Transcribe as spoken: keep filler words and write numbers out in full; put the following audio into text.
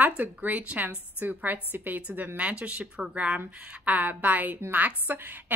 Had the great chance to participate to the mentorship program uh, by Max.